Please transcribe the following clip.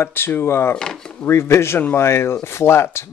To revision my flat